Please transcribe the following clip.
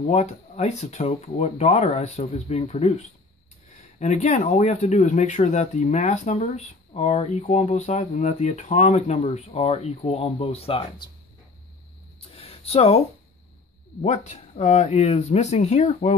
What isotope, what daughter isotope is being produced. And again, all we have to do is make sure that the mass numbers are equal on both sides and that the atomic numbers are equal on both sides. So, what is missing here? Well,